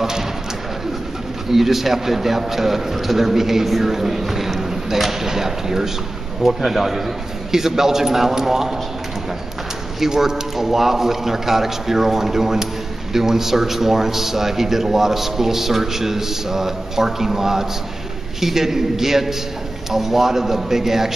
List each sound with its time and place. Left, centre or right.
0.0 s speech: centre
1.5 s a man's voice: centre
9.9 s a man's voice: centre